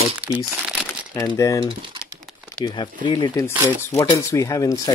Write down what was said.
Mouthpiece, and then you have three little slates. What else we have inside?